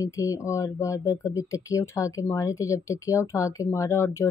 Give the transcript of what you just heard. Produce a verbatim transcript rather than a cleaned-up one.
थी और बार बार कभी तकिए उठा के मारे थे। जब तकिया उठा के मारा और जो।